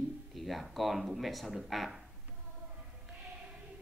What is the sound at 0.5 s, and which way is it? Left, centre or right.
Speech, centre.